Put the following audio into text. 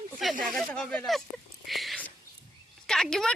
দেখাতে হবে না। কাকিমা।